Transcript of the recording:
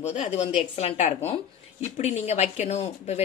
போது அது வந்து எக்ஸலண்ட்டாக இருக்கும். இப்படி நீங்கள் வைக்கணும். இப்போ.